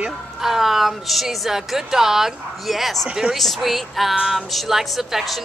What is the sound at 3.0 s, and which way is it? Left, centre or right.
Speech, centre.